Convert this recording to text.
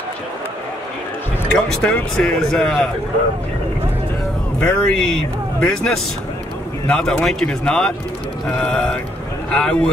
Coach Stoops is very business. Not that Lincoln is not. I